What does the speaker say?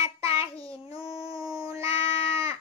Tahinu la.